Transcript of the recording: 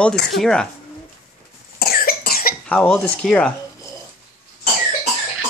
Old is Kira? How old is Kira?